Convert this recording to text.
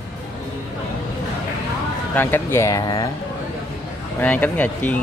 Con ăn cánh gà hả? Con ăn cánh gà chiên.